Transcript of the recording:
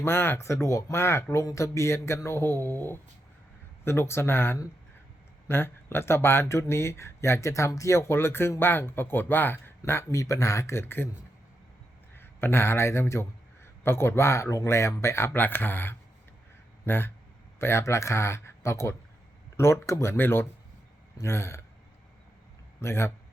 มากสะดวกมากลงทะเบียนกันโอ้โห สนุกสนาน นะรัฐบาลชุดนี้อยากจะทำเที่ยวคนละครึ่งบ้าง ปรากฏว่านะมีปัญหาเกิดขึ้น ปัญหาอะไรท่านผู้ชม ปรากฏว่าโรงแรมไปอัพราคา นะไปอัพราคาปรากฏ ลดก็เหมือนไม่ลด นะครับ